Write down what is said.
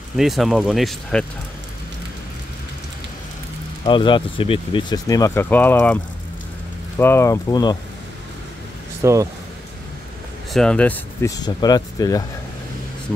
Nisam mogao ništa, eto. Ali zato će biti, bit će snimaka. Hvala vam. Hvala vam puno. 170.000 pratitelja.